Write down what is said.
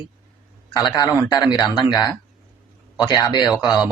కలకాలం ఉంటారా మీరు అందంగా? ఒక 50 ఒక.